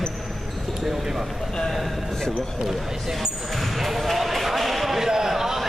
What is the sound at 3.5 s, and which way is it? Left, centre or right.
Basketball bounce, centre.